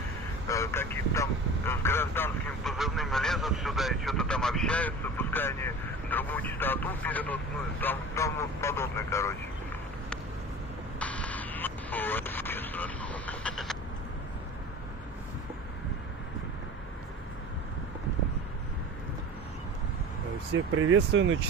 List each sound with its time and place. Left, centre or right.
0.5 s vehicle: centre
7.8 s speech: centre
11.0 s vehicle: centre
20.7 s speech: right